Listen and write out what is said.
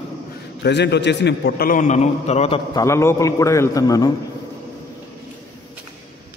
Present వచ్చేసి నేను పుట్టలో ఉన్నాను. తర్వాత తల లోపలికి కూడా వెళ్తున్నాను.